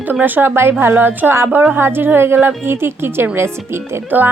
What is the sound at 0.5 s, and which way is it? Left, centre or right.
A woman's voice, right.